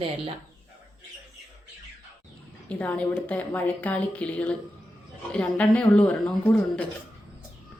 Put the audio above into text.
അല്ല. ഇതാണ് ഇവിടുത്തെ വഴക്കാളി കിളികൾ. രണ്ടെണ്ണേ ഉള്ളൂ, ഒരെണ്ണം കൂടെ ഉണ്ട്.